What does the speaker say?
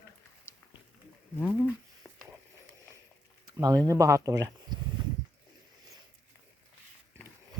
Малини багато вже.